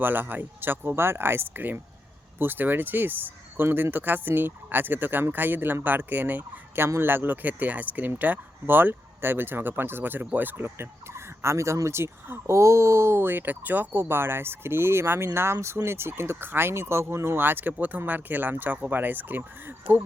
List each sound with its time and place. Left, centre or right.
0.0 s speech: right